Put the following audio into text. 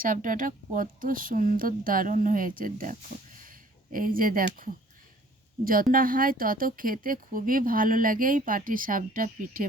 সাপটাটা কত সুন্দর দারুণ হয়েছে দেখো। এই যে দেখো, যত না হয় তত খেতে খুবই ভালো লাগে এই পাটিসাপটা পিঠে।